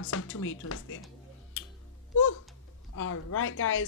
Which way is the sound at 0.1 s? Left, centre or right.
Left.